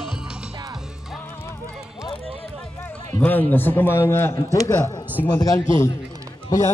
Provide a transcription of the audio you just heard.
Vâng, xin cảm ơn anh Triết ạ. Xin cảm ơn tất cả anh chị. Bây giờ.